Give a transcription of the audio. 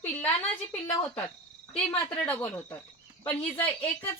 पिल्लांना जी पिल्लं होतात ते मात्र डबल होतात, पण ही जर एकच.